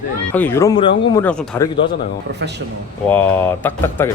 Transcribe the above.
하긴 유럽물이랑 한국물이랑 좀 다르기도 하잖아요. 프로페셔널. 와, 딱딱딱.